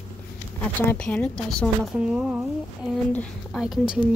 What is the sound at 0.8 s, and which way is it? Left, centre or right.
A woman's voice, centre.